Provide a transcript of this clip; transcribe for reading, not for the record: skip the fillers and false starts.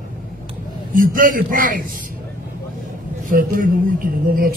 You pay the price for Ekpere people to be governor.